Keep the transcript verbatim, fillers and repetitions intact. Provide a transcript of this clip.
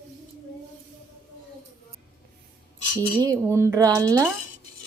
ఇది ఉండ్రాళ్ళ.